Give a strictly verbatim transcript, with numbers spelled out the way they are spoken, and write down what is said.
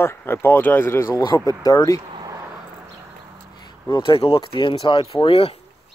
I apologize, it is a little bit dirty. We'll take a look at the inside for you.